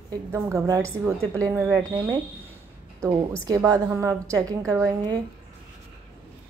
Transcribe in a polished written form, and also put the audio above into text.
एकदम घबराहट सी भी होती है प्लेन में बैठने में। तो उसके बाद हम अब चेकिंग करवाएंगे।